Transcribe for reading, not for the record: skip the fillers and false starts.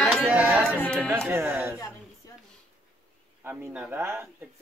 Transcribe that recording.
Gracias, muchas gracias. Aminadab.